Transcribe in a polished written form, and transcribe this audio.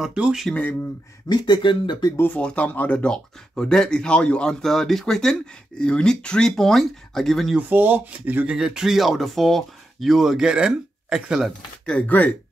Or two, she may mistaken the pit bull for some other dog. So that is how you answer this question. You need 3 points. I've given you 4. If you can get 3 out of the 4, you will get an excellent. Okay, great.